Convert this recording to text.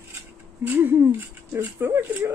Eu sou uma criança.